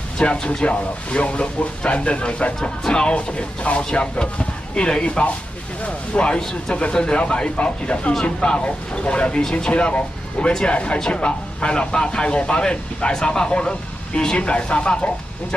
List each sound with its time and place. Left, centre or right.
0.2 s speech: left
9.4 s speech: centre
9.7 s speech: left